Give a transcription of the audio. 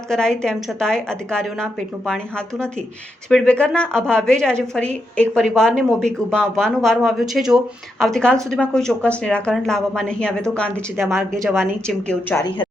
કરાઈ તેમ છતાંય અધિકારીઓના પેટનું પાણી હાલતું નથી. સ્પીડ બ્રેકરના અભાવે જ આજે ફરી એક પરિવારને મોભી ગુમાવવાનો વારો આવ્યો છે. જો આવતીકાલ સુધીમાં કોઈ ચોક્કસ નિરાકરણ લાવવામાં નહીં આવે તો ગાંધી ચિંધ્યા માર્ગે જવાની ચીમકી ઉચ્ચારી હતી.